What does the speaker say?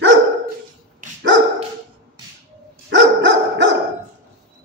(no speech)